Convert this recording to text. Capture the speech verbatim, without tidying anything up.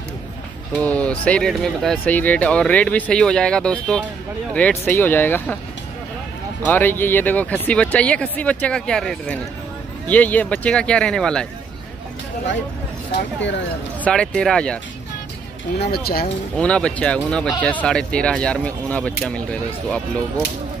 तो सही रेट में बताया, सही रेट, और रेट भी सही हो जाएगा दोस्तों, रेट सही हो जाएगा। और ये ये देखो खस्सी बच्चा, ये खस्सी बच्चे का क्या रेट रहने, ये ये बच्चे का क्या रहने वाला है? भाई साढ़े तेरह हजार। साढ़े तेरह हजार। ऊना बच्चा है, ऊना बच्चा है, ऊना बच्चा है। साढ़े तेरह हजार में ऊना बच्चा मिल रहा है दोस्तों आप लोगों को।